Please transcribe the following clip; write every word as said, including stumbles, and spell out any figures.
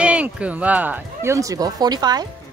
ーン君はよんじゅうご ?よんじゅうご?